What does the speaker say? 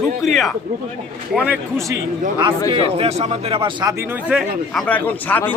শুক্রিয়া, অনেক খুশি। আজকে দেশ আমাদের আবার স্বাধীন হয়েছে, আমরা এখন স্বাধীন।